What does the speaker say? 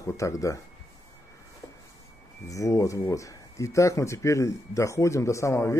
Вот так, да. Вот, вот. И так мы теперь доходим до самого